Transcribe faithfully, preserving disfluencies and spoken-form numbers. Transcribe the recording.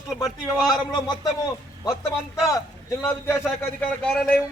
భర్తీ వ్యవహారంలో మొత్తము మొత్తం అంతా జిల్లా విద్యాశాఖ అధికార కార్యాలయం.